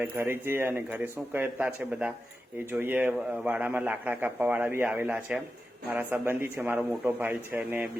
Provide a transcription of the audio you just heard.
ઘરે જઈએ અને ઘરે શું કહેતા છે બધા એ જોઈએ. વાડામાં લાકડા કાપવાવાળા બી આવેલા છે, મારા સંબંધી છે, મારો મોટો ભાઈ છે ને.